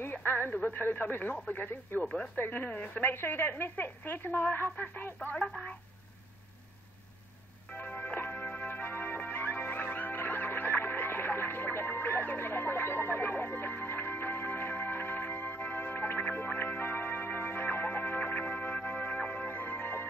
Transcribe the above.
And the Teletubbies, not forgetting your birthday. So make sure you don't miss it. See you tomorrow, 8:30. Bye. Bye-bye.